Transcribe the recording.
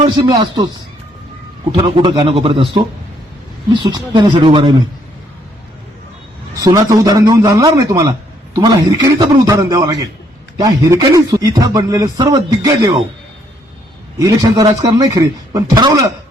वर्षी मी असतोच, कुठं ना कुठं कानाकोपऱ्यात असतो. मी सूचना देण्यासाठी उभा राहिलोय. सोनाचं उदाहरण देऊन चालणार नाही तुम्हाला, तुम्हाला हिरकणीचं पण उदाहरण द्यावं लागेल. त्या हिरकणी इथं बनलेले सर्व दिग्गज आहे भाऊ. इलेक्शनचं राजकारण नाही खरे, पण ठरवलं.